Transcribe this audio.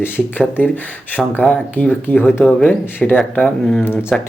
শিক্ষার্থীর সংখ্যা কি কি হইতে হবে সেটা একটা চারটি।